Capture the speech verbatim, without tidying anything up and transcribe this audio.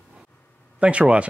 Thanks for watching.